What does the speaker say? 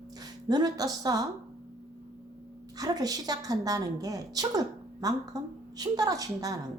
눈을 떴어 하루를 시작한다는 게 죽을 만큼 힘들어진다는.